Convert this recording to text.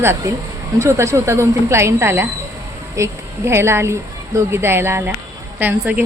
जातील. पण शोधता शोधता दोन तीन क्लायंट आल्या, एक घ्यायला आली, दोघी द्यायला आल्या. त्यांचं.